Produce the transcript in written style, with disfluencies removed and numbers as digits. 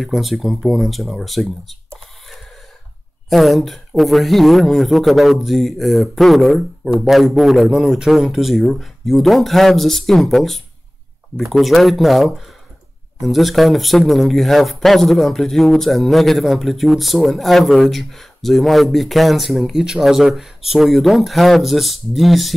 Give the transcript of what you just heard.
Frequency components in our signals. And over here, when you talk about the polar or bipolar nonreturning to zero, you don't have this impulse, because right now in this kind of signaling you have positive amplitudes and negative amplitudes, so on average they might be canceling each other, so you don't have this DC